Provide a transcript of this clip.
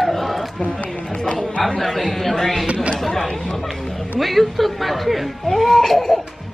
When you took my chip.